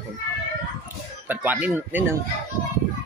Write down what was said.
ปัดกวาดนิดนึง